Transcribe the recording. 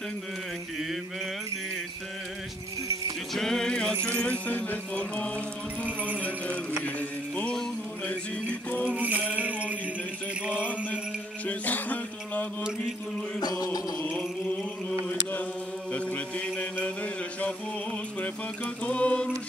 Ne chivernisești și ceea ce este de folos tuturor le dăruiești. Bunule, ziditorule, odihnește, Doamne, și sufletul adormitului robului Tău, că spre Tine nădejde și-a fost prefăcătorul.